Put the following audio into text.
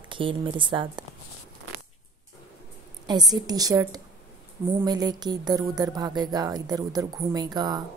खेल मेरे साथ। ऐसे टी शर्ट मुंह में लेके इधर उधर भागेगा, इधर उधर घूमेगा।